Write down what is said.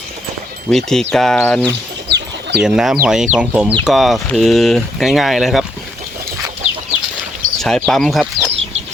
วิธีการ เปลี่ยนน้ำหอยของผมก็คือง่ายๆเลยครับ ใช้ปั๊มครับ